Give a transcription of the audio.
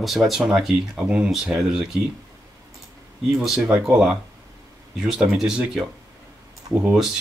Você vai adicionar aqui alguns headers aqui e você vai colar justamente esses aqui, ó. O host.